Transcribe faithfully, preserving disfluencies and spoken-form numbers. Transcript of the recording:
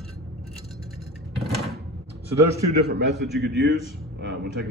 So there's two different methods you could use uh, when taking